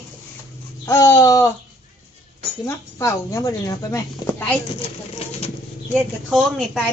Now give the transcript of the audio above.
เออ สิมาเฝ้ายังบ่ได้นะ ไปแม่ ไป เฮ็ดกระทงนี่ไป